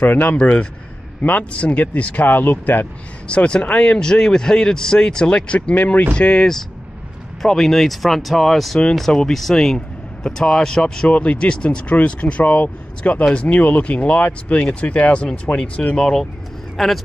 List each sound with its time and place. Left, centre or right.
0.0 s speech: left
0.4 s speech: left
2.2 s speech: left
3.3 s speech: left
7.4 s speech: centre
16.0 s speech: centre